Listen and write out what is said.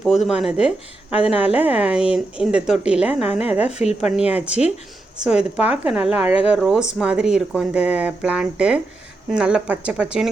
போதுமானது. அதனால் இந்த தொட்டியில் நான் அதை ஃபில் பண்ணியாச்சு. ஸோ இது பார்க்க நல்லா அழகாக ரோஸ் மாதிரி இருக்கும் இந்த பிளான்ட்டு. நல்லா பச்சை பச்சைன்னு.